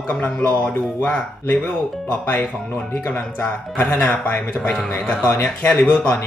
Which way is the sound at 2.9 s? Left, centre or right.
Left.